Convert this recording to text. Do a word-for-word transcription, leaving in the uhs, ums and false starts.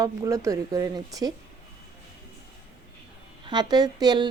সবগুলো তৈরি করে নিচ্ছি। হাতে তেল।